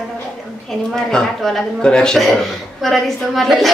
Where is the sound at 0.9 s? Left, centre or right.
Centre.